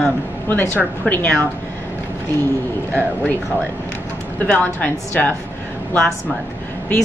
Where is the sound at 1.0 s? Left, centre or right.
Centre.